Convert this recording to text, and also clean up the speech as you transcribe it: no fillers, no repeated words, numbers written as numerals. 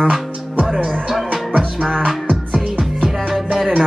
Water, brush my teeth, get out of bed and